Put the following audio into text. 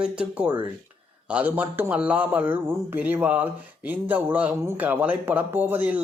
வைத்துக்கொள். அது மட்டும் அல்லாமல் உன் பிரிவால் இந்த உலகம் கவலைப்படப் போவதில்லை.